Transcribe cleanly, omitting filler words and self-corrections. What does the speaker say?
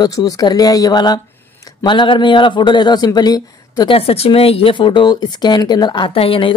Choose कर लिया है ये वाला। मान लो अगर मैं ये वाला फ़ोटो लेता हूँ सिंपली, तो क्या सच में ये फ़ोटो स्कैन के अंदर आता है या नहीं?